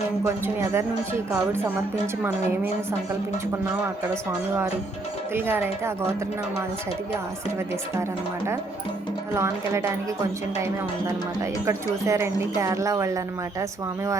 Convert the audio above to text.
ఇంకొంచెం ఎదరి నుంచి కావిడి సమర్పించి మనం ఏమేమి సంకల్పించుకున్నామో అక్కడ స్వామివారు పంతులు గారు అయితే ఆ గోత్రనామాలు చదివి ఆశీర్వదిస్తారనమాట. లోనికి వెళ్ళడానికి కొంచెం టైమే ఉందన్నమాట. ఇక్కడ చూసారండి కేరళ వాళ్ళు అనమాట స్వామివారి.